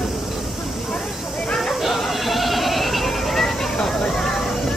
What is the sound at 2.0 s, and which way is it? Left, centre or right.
Sheep, centre.